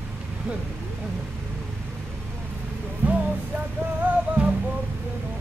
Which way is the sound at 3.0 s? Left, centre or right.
Right.